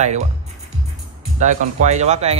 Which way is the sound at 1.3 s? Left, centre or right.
Right.